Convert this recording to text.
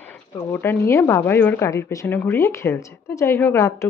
তো ওটা নিয়ে বাবাই ওর গাড়ির পেছনে ঘুরিয়ে খেলছে। তো যাই হোক, রাতটুকু।